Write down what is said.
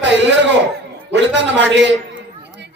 ಎಲ್ಲರಿಗೂ ಒಳಿತನ್ನ ಮಾಡ್ಲಿ.